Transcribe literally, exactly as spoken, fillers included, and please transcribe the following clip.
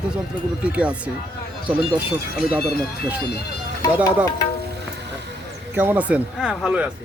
যন্ত্রগুলো টিকে আছে। চলেন দর্শক, আমি দাদার মুখ থেকে শুনি। দাদা আদাব, কেমন আছেন? হ্যাঁ, ভালোই আছি।